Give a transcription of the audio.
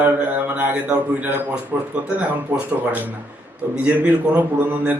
মানে আগে তাও টুইটারে পোস্ট করতেন, এখন পোস্টও করেন না। তো বিজেপির কোনো পুরনো নেতা।